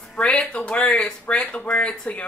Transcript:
Spread the word. Spread the word to your